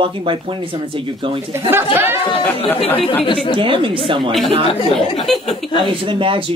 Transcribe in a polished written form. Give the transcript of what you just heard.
Walking by pointing to someone and say, you're going to hell. It's damning someone, not cool. Okay, so then Mags,